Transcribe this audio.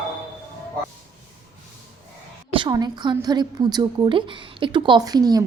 বেশ অনেকক্ষণ ধরে পুজো করে একটু কফি নিয়ে।